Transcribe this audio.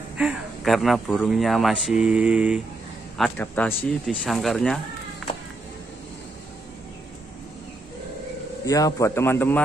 Karena burungnya masih adaptasi di sangkarnya. Ya, buat teman-teman.